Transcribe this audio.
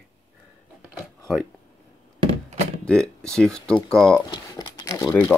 はい。で、シフトカー、これが。